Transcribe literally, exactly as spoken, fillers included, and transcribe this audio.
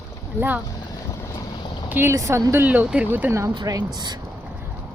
అలా కీలు సందుల్లో తిరుగుతున్నాం ఫ్రెండ్స్.